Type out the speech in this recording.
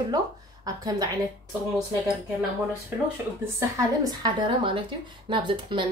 ኣብ ከምዚ ዓይነት ጥርሙስ ነገር ጌርና እሞ ነስሕሎ። ሽዑ ብዝሓለ ምስ ሓደረ ማለት እዩ ናብ ዝጥዕመና።